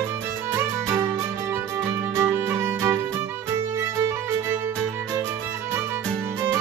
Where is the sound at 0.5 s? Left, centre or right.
Right.